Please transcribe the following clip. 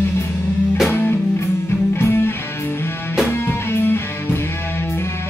(no speech)